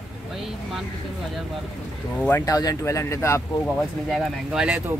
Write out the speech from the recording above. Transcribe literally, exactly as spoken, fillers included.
वही मान के चलो हजार बारह सौ। तो one thousand twelve hundred तो आपको गॉगल्स मिल जाएगा महंगे वाले। तो।